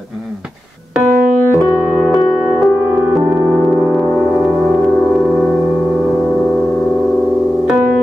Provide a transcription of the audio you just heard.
(no speech)